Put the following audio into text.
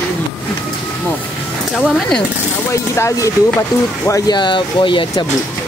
Mo. Cawan mana? Cawan gigi tarik tu, lepas tu wayar cabut.